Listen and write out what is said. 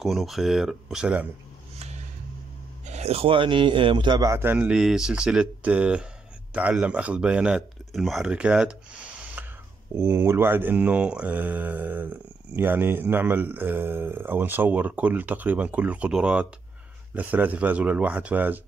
تكونوا بخير وسلامة. إخواني، متابعة لسلسلة تعلم أخذ بيانات المحركات، والوعد أنه يعني نعمل أو نصور تقريبا كل القدرات للثلاثة فاز وللواحد فاز.